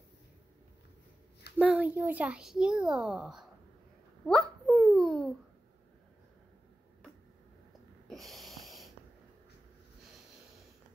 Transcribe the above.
Mario's a hero. Wahoo!